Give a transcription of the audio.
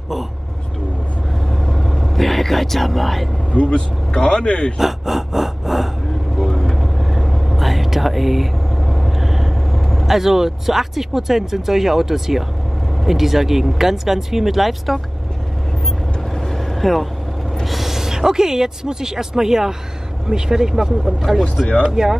Oh. Bist doof. Bin ein ganzer Mann. Du bist gar nicht. Alter, ey. Also zu 80% sind solche Autos hier in dieser Gegend. Ganz, ganz viel mit Livestock. Ja. Okay, jetzt muss ich erstmal hier mich fertig machen und alles. Musst du, ja? Ja.